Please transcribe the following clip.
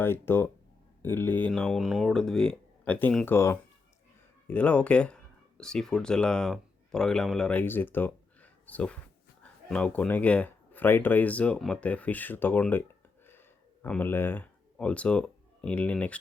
ಇತ್ತು. ಇಲ್ಲಿ ನಾವು ನೋಡಿದ್ವಿ. I think ಇದೆಲ್ಲ okay, sea foods ಎಲ್ಲ ಪರವಾಗಿಲ್ಲ. ಆಮೇಲೆ ರೈಸ್ ಇತ್ತು. ಸೊ ನಾವು ಕೊನೆಗೆ ಫ್ರೈಡ್ ರೈಸು ಮತ್ತು ಫಿಶ್ ತೊಗೊಂಡು, ಆಮೇಲೆ ಆಲ್ಸೋ ಇಲ್ಲಿ ನೆಕ್ಸ್ಟ್.